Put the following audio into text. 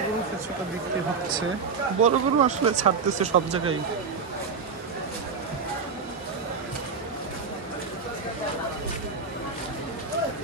গরু কিছুটা বিক্রি হচ্ছে, বড় গরু আসলে ছাড়তেছে সব জায়গায়।